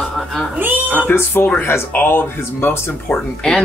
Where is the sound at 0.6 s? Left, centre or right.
Right.